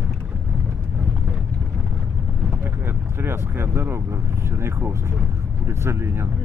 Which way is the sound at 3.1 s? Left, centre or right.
Right.